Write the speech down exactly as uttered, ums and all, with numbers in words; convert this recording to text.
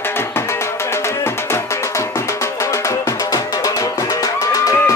लुटे आवे मेरी।